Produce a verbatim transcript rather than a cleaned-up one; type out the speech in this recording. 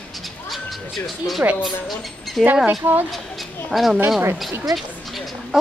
Egrets. Is that what they called? I don't know. Egrets. Egrets?